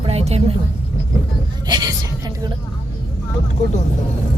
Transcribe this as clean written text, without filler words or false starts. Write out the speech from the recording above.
ఇప్పుడైతే మేము కూడా. కొట్టుకుంటూ.